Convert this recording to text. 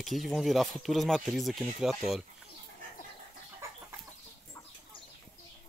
Aqui que vão virar futuras matrizes aqui no criatório.